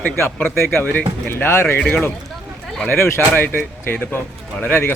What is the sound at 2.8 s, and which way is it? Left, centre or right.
Speech, left.